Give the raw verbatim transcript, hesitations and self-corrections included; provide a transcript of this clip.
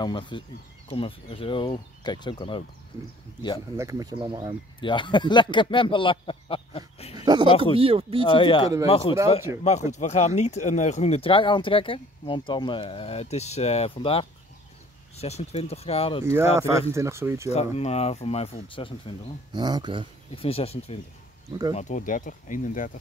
Kom even, kom even zo. Kijk, zo kan ook. Ja. Lekker met je lamme arm. Ja, lekker met mijn lange Maar Dat had ook een goed. bier, biertje Uh, ja, maar kunnen wezen. goed, we, maar goed, we gaan niet een uh, groene trui aantrekken. Want dan, uh, het is uh, vandaag zesentwintig graden. Het Ja, vijfentwintig zoiets, ja. Gaat, nou, voor mij voelt het zesentwintig hoor. Ah, oké. Ik vind zesentwintig. Oké. Maar het wordt dertig, eenendertig.